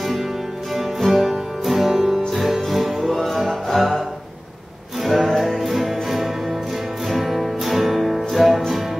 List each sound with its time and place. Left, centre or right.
0.7 s music: centre
5.0 s music: centre